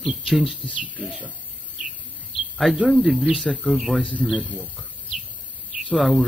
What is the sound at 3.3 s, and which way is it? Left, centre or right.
Speech, right.